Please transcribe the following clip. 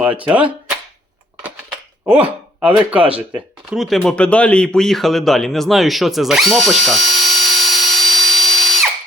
Мать, а? О, а ви кажете. Крутимо педалі і поїхали далі. Не знаю, що це за кнопочка.